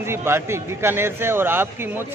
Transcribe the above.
जी भाटी बीकानेर से, और आपकी मूछ।